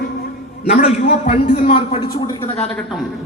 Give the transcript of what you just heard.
നമ്മുടെ യുവ പണ്ഡിതന്മാർ പഠിച്ചുകൊണ്ടിരിക്കുന്ന കാലഘട്ടം.